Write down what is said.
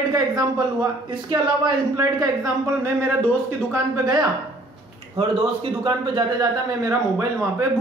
का एग्जाम्पल हुआ। इसके अलावा इम्प्लाइड का एग्जाम्पल, मैं मेरे दोस्त की दुकान पे गया और दोस्त की दुकान पे जाते जाते मैं मेरा मोबाइल वहां पे।